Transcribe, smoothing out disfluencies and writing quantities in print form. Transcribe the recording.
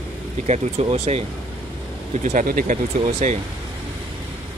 37 OC 7137 OC.